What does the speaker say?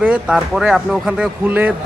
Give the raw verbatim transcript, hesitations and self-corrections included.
তারপরে আপনি ওখান থেকে খুলে।